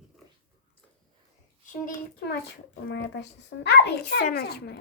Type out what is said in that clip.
Şimdi ilk kim açmaya başlasın? İlk Abi sen. sen açmaya.